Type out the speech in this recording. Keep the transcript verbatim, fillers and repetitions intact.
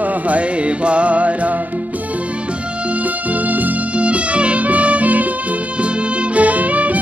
है भर।